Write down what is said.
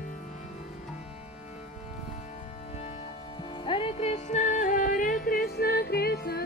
Hare Krishna, Hare Krishna, Krishna.